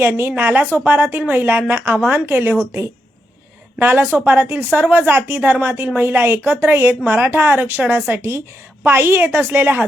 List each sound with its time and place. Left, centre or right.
0.0 s a woman's voice: right
0.5 s a woman's voice: right
0.9 s a woman's voice: right
1.9 s speech: right
2.1 s a woman's voice: right
3.8 s a woman's voice: right